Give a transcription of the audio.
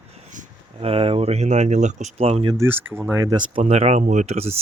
Оригінальні легкосплавні диски, вона йде з панорамою.